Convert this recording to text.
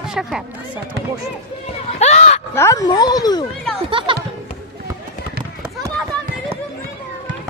Şaka yaptık zaten, boş ver. Lan ne oluyor? Sabahtan beri.